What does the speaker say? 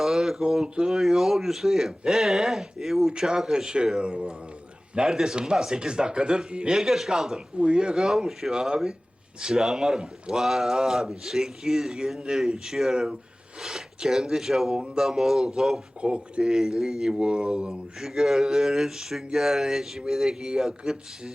Koltuğun yolcusuyum. Ee? Uçağı kaçırıyorum abi. Neredesin lan 8 dakikadır? Niye geç kaldın? Uyuyakalmışım abi. Silahın var mı? Var abi, 8 gündür içiyorum. Kendi çapımda molotof kokteyli gibi oldum. Şu gördüğünüz sünger Necmi'deki yakıt sizin.